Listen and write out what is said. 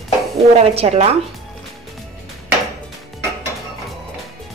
ஊற வச்சிடலாம்.